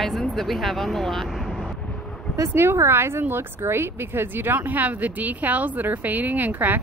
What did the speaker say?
Horizons that we have on the lot. This new Horizon looks great because you don't have the decals that are fading and cracking.